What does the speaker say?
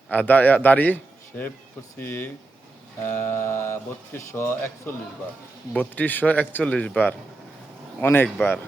আর দাড়ি? শেভ করছি 3241 বার। 3241 বার, অনেকবার।